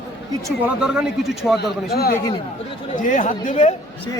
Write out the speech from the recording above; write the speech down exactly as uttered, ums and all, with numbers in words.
কিচ্ছু বলার দরকার নেই, কিছু ছোঁয়ার দরকার নেই, শুধু দেখে নিবি। যে হাত দেবে সে।